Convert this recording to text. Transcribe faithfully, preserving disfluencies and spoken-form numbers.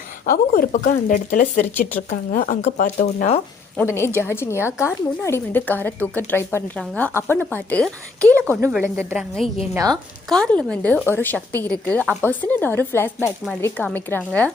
அவங்க ஒரு பக்கம் அந்த இடத்துல சிரிச்சிட்டு இருக்காங்க. அங்கே பார்த்தோன்னா உடனே ஜாஜினியா கார் முன்னாடி வந்து காரை தூக்க ட்ரை பண்ணுறாங்க. அப்பன்னு பார்த்து கீழே கொண்டு விழுந்துடுறாங்க. ஏன்னா காரில் வந்து ஒரு சக்தி இருக்குது. அப்போ சின்னதாக ஒரு ஃப்ளாஷ்பேக் மாதிரி காமிக்கிறாங்க.